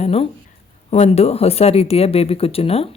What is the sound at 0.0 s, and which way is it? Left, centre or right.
Speech, left.